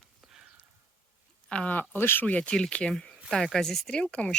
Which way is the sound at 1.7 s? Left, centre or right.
Left.